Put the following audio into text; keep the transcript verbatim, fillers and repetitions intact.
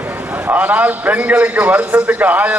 ஆனால் பெண்களுக்கு வருஷத்துக்கு ஆயிரம்.